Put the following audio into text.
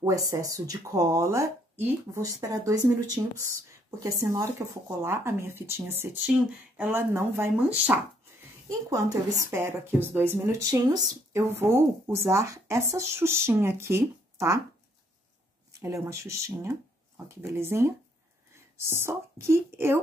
O excesso de cola e vou esperar 2 minutinhos, porque assim, na hora que eu for colar a minha fitinha cetim, ela não vai manchar. Enquanto eu espero aqui os 2 minutinhos, eu vou usar essa xuxinha aqui, tá? Ela é uma xuxinha, ó que belezinha. Só que eu